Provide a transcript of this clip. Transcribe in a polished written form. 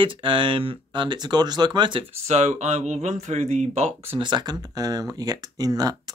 And it's a gorgeous locomotive. So I will run through the box in a second, what you get in that.